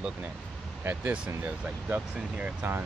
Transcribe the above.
Looking at this, and there's like ducks in here at times.